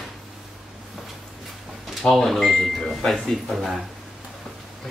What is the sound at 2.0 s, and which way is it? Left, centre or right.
Speech, centre.